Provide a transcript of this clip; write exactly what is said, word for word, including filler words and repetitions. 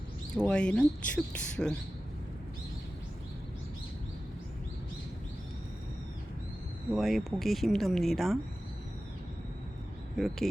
요 아이는 춥스. 요 아이 보기 힘듭니다. 이렇게.